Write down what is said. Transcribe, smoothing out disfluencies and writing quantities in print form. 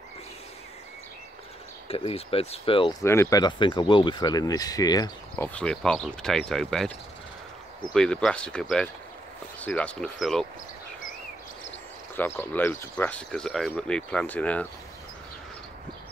Get these beds filled. The only bed I think I will be filling this year, obviously apart from the potato bed, will be the brassica bed. I can see that's going to fill up because I've got loads of brassicas at home that need planting out.